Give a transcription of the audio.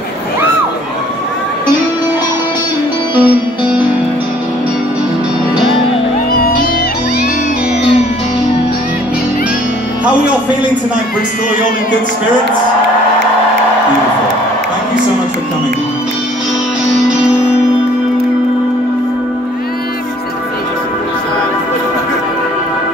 How are we all feeling tonight, Bristol? Are you all in good spirits? Beautiful. Thank you so much for coming.